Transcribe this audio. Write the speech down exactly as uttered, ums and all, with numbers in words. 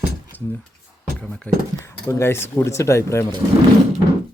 കണക്കായി. അപ്പം ഗൈസ്, കുടിച്ചിട്ട് അഭിപ്രായം പറയാം.